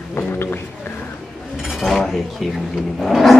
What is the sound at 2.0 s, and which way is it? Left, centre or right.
Speech, centre.